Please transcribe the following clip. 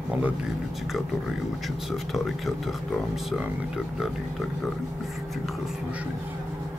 Молодые люди, которые учатся в тарикатах там, сам и так далее, и так далее. Тихо слушайте.